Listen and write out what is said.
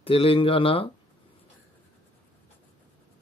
Telangana.